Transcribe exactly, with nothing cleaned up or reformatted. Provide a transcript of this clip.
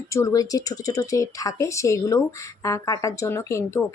চুলগুলো যে ছোটো ছোটো যে থাকে সেইগুলোও কাটার জন্য কিন্তু।